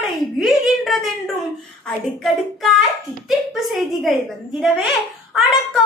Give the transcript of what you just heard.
வீழ்கின்றதென்றும் அடுக்கடுக்காய் தித்திப்பு செய்திகள் வந்திடவே அடக்க.